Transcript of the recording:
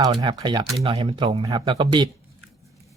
นะครับ ขยับนิดหน่อยให้มันตรงนะครับ แล้วก็บิด